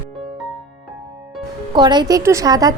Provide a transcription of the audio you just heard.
কড়াইতে একটু সাদা